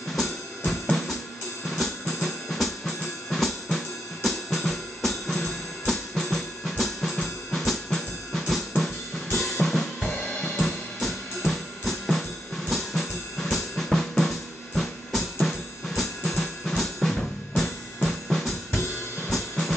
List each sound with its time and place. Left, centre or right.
0.1 s drum kit: centre
2.1 s drum kit: centre
10.2 s music: centre
10.6 s drum kit: centre
14.8 s drum: centre